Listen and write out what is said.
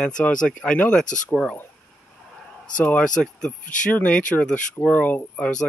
And so I was like, I know that's a squirrel. So I was like, the sheer nature of the squirrel, I was